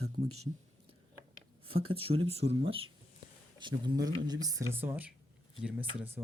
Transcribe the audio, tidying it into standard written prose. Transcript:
Takmak için. Fakat şöyle bir sorun var. Şimdi bunların önce bir sırası var. Girme sırası var.